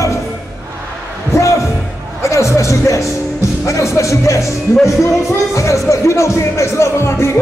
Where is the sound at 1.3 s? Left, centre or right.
Left.